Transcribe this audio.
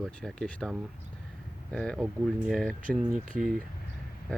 Jakieś tam ogólnie czynniki.